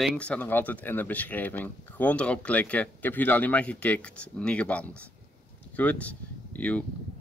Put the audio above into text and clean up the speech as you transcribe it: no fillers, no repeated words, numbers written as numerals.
Link staat nog altijd in de beschrijving. Gewoon erop klikken. Ik heb jullie alleen maar gekickt, niet geband. Goed, joe.